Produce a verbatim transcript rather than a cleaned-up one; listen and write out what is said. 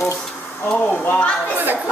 Oh, wow.